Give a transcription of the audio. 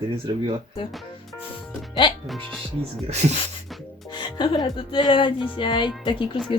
Nie zrobiła. To mi się ślizga. Dobra, to tyle na dzisiaj. Taki krótki.